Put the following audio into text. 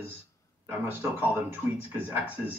I'm gonna still call them tweets because X's.